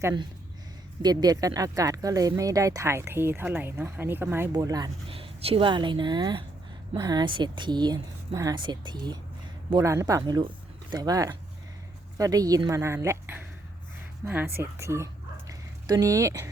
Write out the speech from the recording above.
กัน เบียดเบียดกันอากาศก็เลยไม่ได้ถ่ายเทเท่าไหร่เนาะอันนี้ก็ไม้โบราณ ชื่อว่าอะไรนะ มหาเศรษฐี มหาเศรษฐี โบราณหรือเปล่าไม่รู้ แต่ว่า ก็ได้ยินมานานแล้ว มหาเศรษฐี ตัวนี้